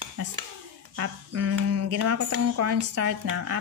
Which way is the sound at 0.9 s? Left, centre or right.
Right.